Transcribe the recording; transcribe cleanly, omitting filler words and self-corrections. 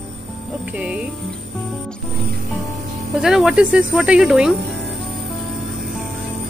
Okay. Hosanna, what is this? What are you doing?